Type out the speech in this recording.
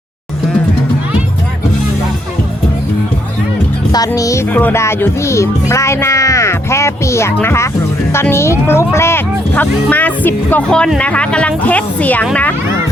ตอนนี้ครูดาอยู่ที่ปลายนาแพเปียกนะคะ ตอนนี้กรุ๊ปแรกเขามา10กว่าคนนะคะกำลัง test เสียงนะ